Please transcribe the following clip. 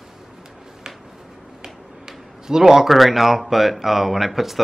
It's a little awkward right now, but when I put stuff